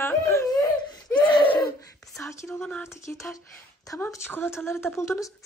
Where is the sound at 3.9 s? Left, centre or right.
Left.